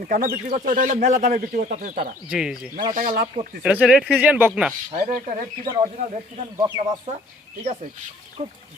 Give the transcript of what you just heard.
কেন বিক্রি করছে? ওটা হলো মেলা দামে বিক্রি করতেছে তারা। জি জি জি মেলা টাকা লাভ করতেছে। এটা হচ্ছে রেড ফিজিয়ান বকনা। হ্যাঁ, এটা একটা red Friesian, original red Friesian বকনা বাচ্চা, ঠিক আছে? খুব।